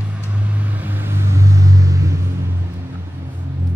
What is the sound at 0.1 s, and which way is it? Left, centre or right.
Vehicle, right.